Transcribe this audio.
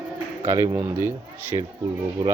কালী মন্দির, শেরপুর, বগুড়া।